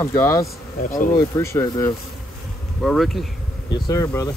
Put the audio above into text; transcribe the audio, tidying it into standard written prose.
Guys. Absolutely. I really appreciate this. Well, Ricky. Yes, sir, brother.